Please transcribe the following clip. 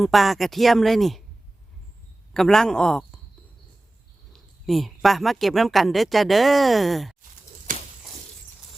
ปลากระเทียมเลยนี่ กำลังออก นี่ป่ะมาเก็บน้ำกันเด้อจ้าเด้อ